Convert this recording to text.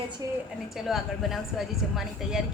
છે અને ચલો આગળ બનાવશું આજે જમવાની તૈયારી.